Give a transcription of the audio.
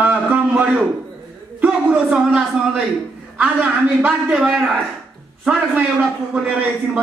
क्रम बढ्यो। त्यो कुरो सहँदा सहँदै आज हामी बाध्य भएर सडकमा एउटा पोको लिएर एकछिन।